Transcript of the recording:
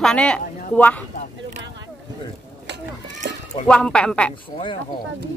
Rasane kuah empek-empek.